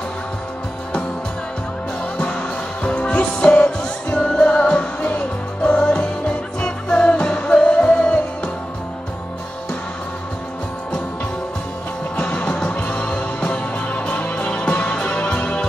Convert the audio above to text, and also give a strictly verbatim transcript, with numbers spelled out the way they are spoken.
You said you still love me, but in a different way.